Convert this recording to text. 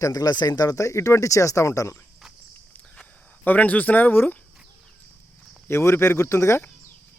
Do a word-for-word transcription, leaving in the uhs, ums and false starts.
Tenth class అయిన తర్వాత ఇటువంటి చేస్తూ ఉంటాను. ఓ ఫ్రెండ్స్, చూస్తున్నారు ఊరు? ఏ ఊరి పేరు గుర్తుందిగా?